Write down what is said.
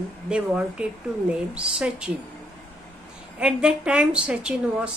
They wanted to name Sachin. At that time, Sachin was